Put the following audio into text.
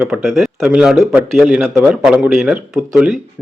தமிழ்நாடு பட்டியல் இனத்தவர் பழங்குடியினர் புத்தொழில்.